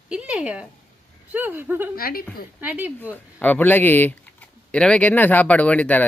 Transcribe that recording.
இல்லையா? நடிப்பு. நடிப்பு. அப்போ பிள்ளைக்கு இரவைக்கு என்ன சாப்பாடு வேண்டி தர?